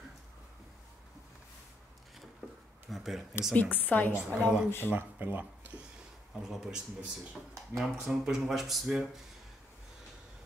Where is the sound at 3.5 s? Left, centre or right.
Left.